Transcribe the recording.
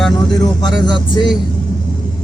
নদীর ওপারে যাচ্ছি।